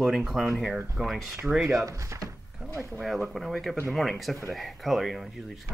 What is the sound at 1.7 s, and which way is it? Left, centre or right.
Speech, right.